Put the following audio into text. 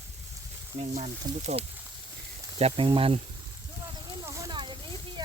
แมงมันท่านผู้ชม จับแมงมัน คือว่าได้ยินว่าหัวหน้าอย่างนี้พี่